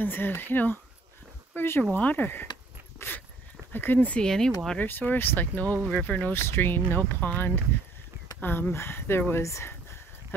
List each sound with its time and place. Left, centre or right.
0.0 s speech: left
3.7 s speech: left
4.2 s speech: centre
4.7 s speech: left
6.3 s speech: left
9.3 s speech: left